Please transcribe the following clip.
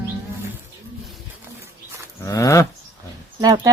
แล้วแต่